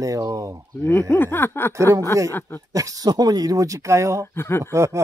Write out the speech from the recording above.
예. 그러면 그게 소원이 이루어질까요?